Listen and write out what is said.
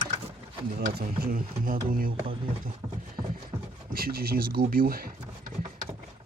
Dwa tam, żeby na dół nie upadnie, to się gdzieś nie zgubił.